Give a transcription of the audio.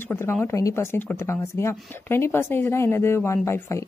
கொடுத்துருக்காங்க, 20% கொடுத்துருக்காங்க, சரியா? 20%னா என்னது? 1/5.